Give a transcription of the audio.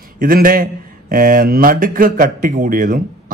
ഇതിന്റെ നടുക്ക് കട്ടി കൂടിയതും.